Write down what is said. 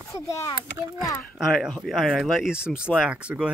To Dad, give that. All right, I let you some slack, so go ahead.